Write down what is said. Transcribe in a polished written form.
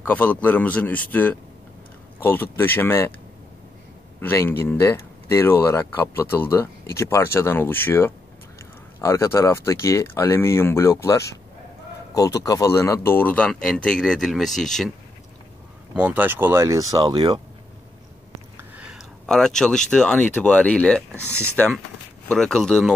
Kafalıklarımızın üstü koltuk döşeme renginde deri olarak kaplatıldı. İki parçadan oluşuyor. Arka taraftaki alüminyum bloklar koltuk kafalığına doğrudan entegre edilmesi için montaj kolaylığı sağlıyor. Araç çalıştığı an itibariyle sistem bırakıldığı